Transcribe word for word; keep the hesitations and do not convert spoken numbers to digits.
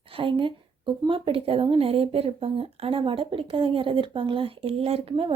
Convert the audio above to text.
ஹாய்ங்க, உப்புமா பிடிக்காதவங்க நிறைய பேர் இருப்பாங்க. ஆனால் வடை பிடிக்காதவங்க யாராவது இருப்பாங்களா? எல்லாருக்குமே.